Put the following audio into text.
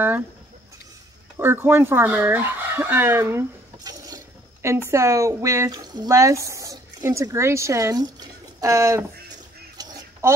Or corn farmer. And so with less integration of all